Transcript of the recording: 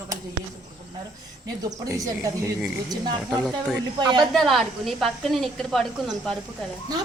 ఒకరు చెయ్యేసి పడుకుంటున్నారు. నేను దుప్పటి తీశాను కదా, ఇవి వచ్చి నాటకం ఆడతావా ఉల్లిపాయ? అబద్ధాలు ఆడుకు. నీ పక్క నేను ఇక్కడ పడుకున్నాను, పరుపు కదా. నా.